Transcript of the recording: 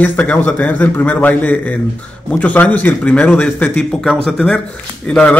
Fiesta que vamos a tener es el primer baile en muchos años y el primero de este tipo que vamos a tener. Y la verdad.